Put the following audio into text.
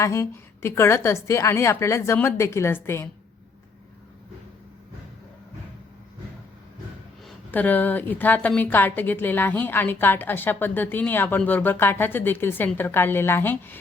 आहे ती कळत असते आणि आपल्याला जमत देखील असते. तर इथं आता मी काठ घेतलेला आहे आणि काठ अशा पद्धतीने आपण बरोबर काठाचे देखील सेंटर काढलेला आहे.